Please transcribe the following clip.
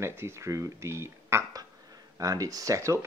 Connected through the app, and it's set up.